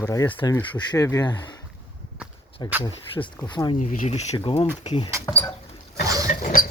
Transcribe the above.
Dobra, jestem już u siebie. Także wszystko fajnie. Widzieliście gołąbki.